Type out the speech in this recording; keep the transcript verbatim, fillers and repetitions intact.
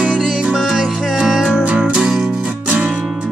Braiding my hair.